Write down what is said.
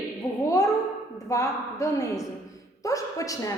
Вгору, два донизу. Тож почнемо.